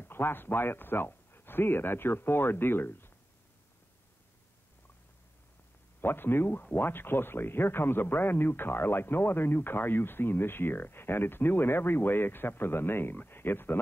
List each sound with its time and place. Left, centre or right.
0.0 s speech: left
5.9 s speech: left